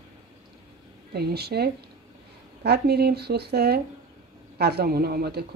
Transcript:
به این شکل. بعد می‌ریم سس غذامون آماده کنیم.